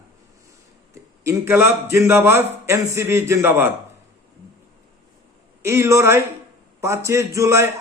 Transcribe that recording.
ইনকিলাব জিন্দাবাদ, এনসিপি জিন্দাবাদ। এই লড়াই 5 জুলাই।